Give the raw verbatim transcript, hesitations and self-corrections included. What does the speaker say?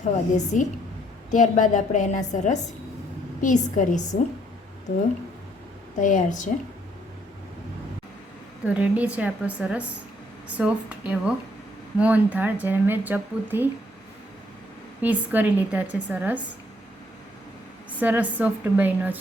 થવા દેશી. ત્યારબાદ આપણે એના સરસ પીસ કરીશું. તો તૈયાર છે. તો રેડી છે આપણો સરસ સોફ્ટ એવો મોહનથાળ, જેને મેં ચપ્પુથી પીસ કરી લીધા છે. સરસ સરસ સોફ્ટ બન્યો છે.